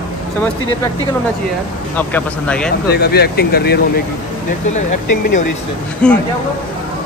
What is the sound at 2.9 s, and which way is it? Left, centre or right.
Speech, left.